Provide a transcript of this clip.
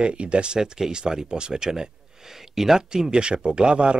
I desetke i stvari posvećene. I nad tim bješe poglavar.